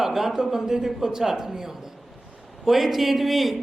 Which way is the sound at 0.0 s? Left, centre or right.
Centre.